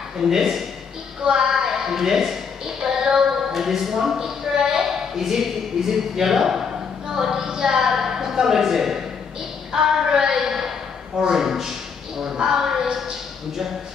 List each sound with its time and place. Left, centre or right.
0.3 s a woman's voice: centre
12.4 s speech: right